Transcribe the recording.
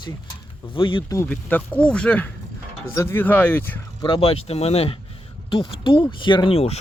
В Ютубі таку вже задвігають, пробачте мене, туфту херню.